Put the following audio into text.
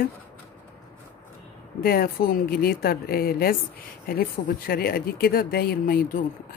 ده foam glitter لزق، هلفه بالطريقة دي كده داير ما يدور.